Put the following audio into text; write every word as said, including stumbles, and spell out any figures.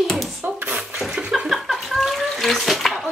Oh.